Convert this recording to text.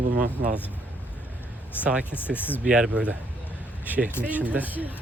Bulmam lazım. Sakin, sessiz bir yer böyle. Şehrin içinde.